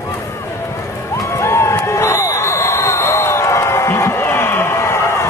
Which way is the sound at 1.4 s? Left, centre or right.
Left.